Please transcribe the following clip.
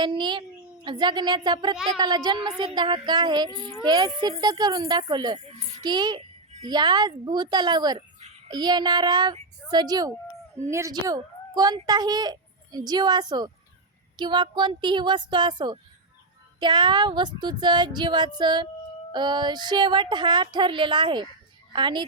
त्यांनी जगण्याचा प्रत्येकाला जन्मसिद्ध हक्क आहे हे सिद्ध करून दाखवलं की या भूतलावर येणारा सजीव, निर्जीव कोणताही जीव असो किंवा कोणतीही वस्तू असो, त्या वस्तूचं, जीवाचं शेवट हा ठरलेला आहे आणि.